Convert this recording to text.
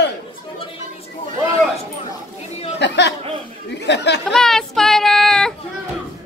Come on, Spider!